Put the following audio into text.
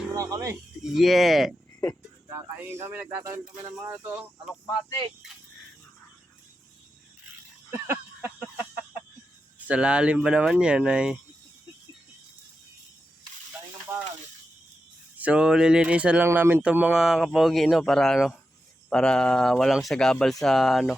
Muna kami. Yeah. Kakain kami, nagtatanim kami ng mga ito, alokbate. Sa lalim ba naman yan ay. Tayo ng bakal. So lilinisan lang namin 'tong mga kapogi, no, para ano, para walang sagabal sa ano.